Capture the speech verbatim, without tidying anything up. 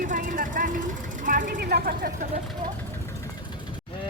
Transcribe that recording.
भाई लद्दानी, माजी जिल्हा परिषद सदस्य.